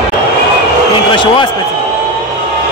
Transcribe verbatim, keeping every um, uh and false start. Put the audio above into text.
Intră și oaspeții.